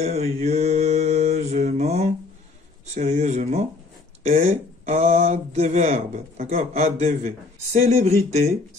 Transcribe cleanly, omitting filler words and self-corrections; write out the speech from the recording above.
Sérieusement, sérieusement, et adverbe, d'accord? ADV. Célébrité.